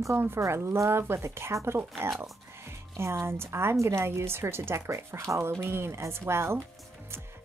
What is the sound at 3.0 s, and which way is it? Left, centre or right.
Speech, right.